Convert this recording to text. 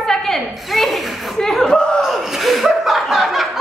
Seconds. 3, 2.